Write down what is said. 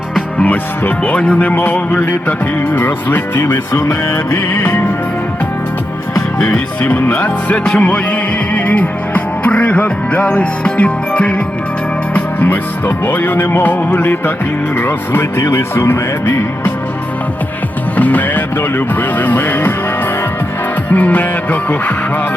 Ми з тобою, немов літаки, розлетілись у небі. 18 мої пригадались і ти. Ми з тобою, немов літаки, розлетілись у небі. Недолюбили ми, не докохали.